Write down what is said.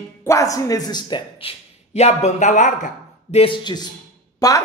quase inexistente. E a banda larga destes